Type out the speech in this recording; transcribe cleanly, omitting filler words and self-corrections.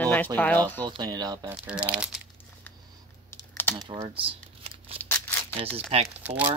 Nice pile. We'll clean it up afterwards. This is pack 4.